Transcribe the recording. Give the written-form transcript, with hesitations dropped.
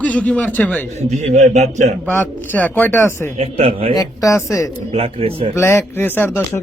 ঝুঁকি মারছে ভাই। জি ভাই, বাচ্চা। বাচ্চা কয়টা আছে? একটা ভাই। একটা আছে। Black racer. Black racer দর্শক।